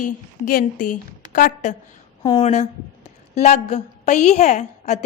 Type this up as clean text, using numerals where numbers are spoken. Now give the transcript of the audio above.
گنتی گھٹ ہون لگ پئی ہے اتے۔